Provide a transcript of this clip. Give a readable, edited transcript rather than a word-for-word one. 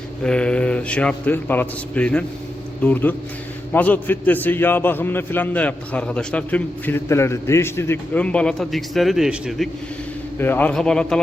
Şey yaptı, balata spreyinin durdu. Mazot filtresi, yağ bakımını falan da yaptık arkadaşlar. Tüm filtreleri değiştirdik. Ön balata diksleri değiştirdik. Arka balatalar.